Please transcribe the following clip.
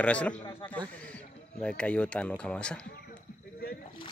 ነው። በቃ እየወጣን ነው ከማሳ።